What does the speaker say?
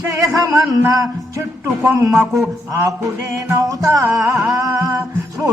స్నేహమన్న చెట్టు కొమ్మకు ఆకు నేనవుతా.